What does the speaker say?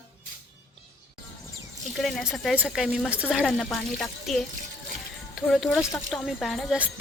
इकडे ना सकाळी सकाळी मी मस्त झाडांना पाणी टाकते. थोडं थोडंच टाकतो आम्ही पाणी, जास्त.